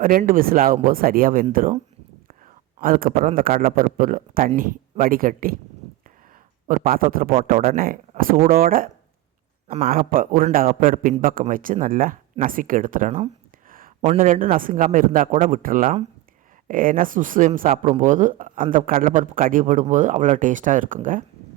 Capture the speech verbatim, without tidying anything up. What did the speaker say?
ரெண்டு விசில் ஆகும்போது சரியாக வெந்துடும். அதுக்கப்புறம் அந்த கடலைப்பருப்பு தண்ணி வடிகட்டி ஒரு பாத்திரத்தில் போட்ட உடனே சூடோடு நம்ம அகப்பை உருண்டை அகப்பையோட பின்பக்கம் வச்சு நல்லா நசுக்கி எடுத்துடணும். ஒன்று ரெண்டு நசுங்காமல் இருந்தால் கூட விட்டுறலாம். ஏன்னா சுசும் சாப்பிடும்போது அந்த கடலைப்பருப்பு கடிபடும்போது அவ்வளோ டேஸ்ட்டாக இருக்குங்க.